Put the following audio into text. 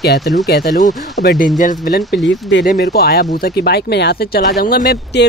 कैसे लूं कैसे लूं? अबे dangerous villain please दे दे मेरे को हायाबुसा की बाइक, मैं यहाँ से चला जाऊंगा, मैं तेरे।